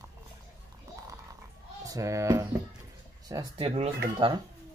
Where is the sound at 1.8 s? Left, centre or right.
Centre.